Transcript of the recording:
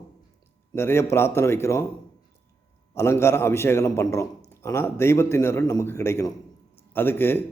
நிறைய பிரார்த்தனை வைக்கிறோம், அலங்காரம் அபிஷேகம்லாம் பண்ணுறோம். ஆனால் தெய்வத்தின் அருள் நமக்கு கிடைக்கணும். அதுக்கு.